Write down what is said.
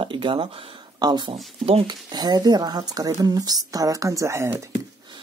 Égale alpha. Donc هذه راها تقريبا نفس الطريقة نتاع هذه.